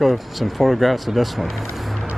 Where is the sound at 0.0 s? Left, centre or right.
Centre.